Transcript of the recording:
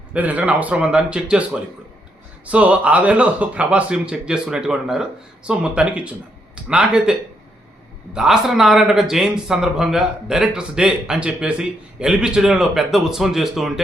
లేదా నిజంగా అవసరం ఉందా అని చెక్ చేసుకోవాలి ఇప్పుడు. సో ఆ వేలో ప్రభాస్ టీం చెక్ చేసుకున్నట్టుగా ఉన్నారు. సో మొత్తానికి ఇచ్చున్నారు. నాకైతే దాసరి నారాయణ జయంతి సందర్భంగా డైరెక్టర్స్ డే అని చెప్పేసి ఎల్బీ స్టేడియంలో పెద్ద ఉత్సవం చేస్తూ ఉంటే.